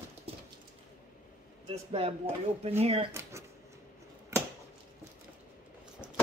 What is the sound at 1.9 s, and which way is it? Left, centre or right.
Speech, right.